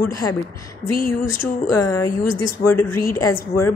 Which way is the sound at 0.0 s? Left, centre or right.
Centre.